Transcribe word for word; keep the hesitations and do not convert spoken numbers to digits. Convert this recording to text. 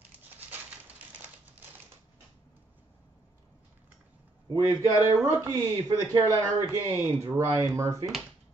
We've got a rookie for the Carolina Hurricanes, Ryan Murphy.